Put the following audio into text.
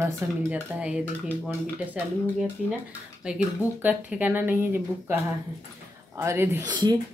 सा मिल जाता है। ये देखिए बॉर्नविटा चालू हो गया पीना, लेकिन बुक का ठिकाना नहीं है जो बुक कहाँ है। और ये देखिए।